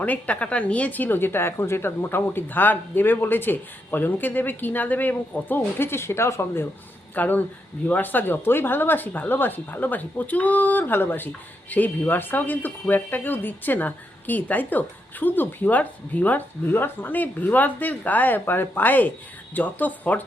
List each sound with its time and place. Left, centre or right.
0.0 s speech: left
7.2 s speech: left